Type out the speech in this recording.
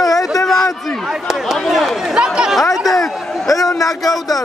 Հետև անցի։ Հայդե, էրո նոկաուտ։